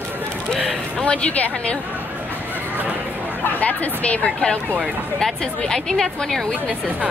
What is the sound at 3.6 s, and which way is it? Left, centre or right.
Speech, left.